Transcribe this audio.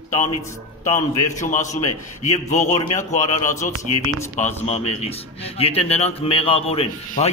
Տան վերջում ասում է. «Եւ ողորմեա քո արարածոց եւ ինձ բազմամեղիս»։ Եթե նրանք մեղավոր են, բա։